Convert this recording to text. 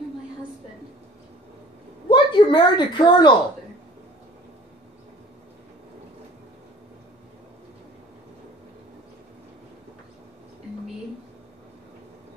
You're my husband. What? You're married to Colonel! Father. And me?